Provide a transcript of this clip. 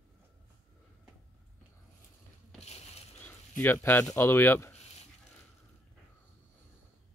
You got pad all the way up.